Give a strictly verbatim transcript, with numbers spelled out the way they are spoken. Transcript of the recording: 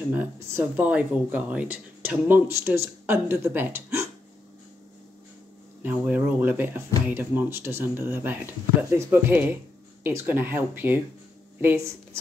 Survival Guide to Monsters Under the Bed. Now, we're all a bit afraid of monsters under the bed, but this book here, it's gonna help you. It is.